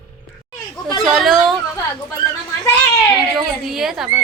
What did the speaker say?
তো চলো পুজো দিয়ে তারপর।